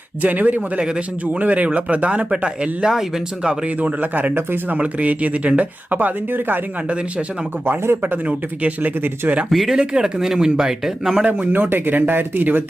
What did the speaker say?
ജനുവരി മുതൽ ഏകദേശം ജൂൺ വരെയുള്ള പ്രധാനപ്പെട്ട എല്ലാ ഇവന്റ്സും കവർ ചെയ്തുകൊണ്ടുള്ള കറണ്ട് അഫയേഴ്സ് നമ്മൾ ക്രിയേറ്റ് ചെയ്തിട്ടുണ്ട്. അപ്പോൾ അതിന്റെ ഒരു കാര്യം കണ്ടതിന് ശേഷം നമുക്ക് വളരെ പെട്ടെന്ന് നോട്ടിഫിക്കേഷനിലേക്ക് തിരിച്ചു വരാം. വീഡിയോയിലേക്ക് കടക്കുന്നതിന് മുൻപായിട്ട് നമ്മുടെ മുന്നോട്ടേക്ക് 2020.